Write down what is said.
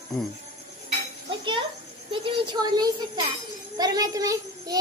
पर क्यों? मैं तुम्हें छोड़ नहीं सकता, पर मैं तुम्हें।